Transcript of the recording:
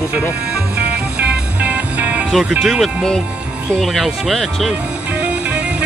It up. So it could do with more falling elsewhere too.